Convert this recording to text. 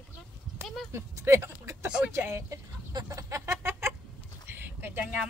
នេះមក ជ្រាបមកទៅចែគេចង់ញ៉ាំ។